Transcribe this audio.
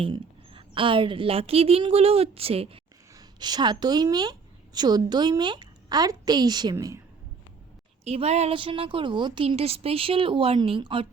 আর lucky দিনগুলো হচ্ছে 7ই মে, 14ই মে আর 23শে মে। এবার আলোচনা করব তিনটে স্পেশাল ওয়ার্নিং।